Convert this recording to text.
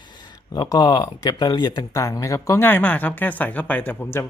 แล้วก็เก็บรายละเอียดต่างๆนะครับ ก็ง่ายมากครับแค่ใส่เข้าไปแต่ผมจะ